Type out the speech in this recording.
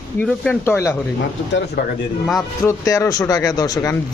European toy Lahori. মাত্র 1300 টাকা দিয়ে দিব। মাত্র 1300 টাকা দর্শক।